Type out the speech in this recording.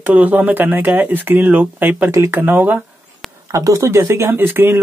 तो दोस्तों हमें करना क्या है, screen lock type पर क्लिक करना होगा। अब दोस्तों जैसे कि हम स्क्रीन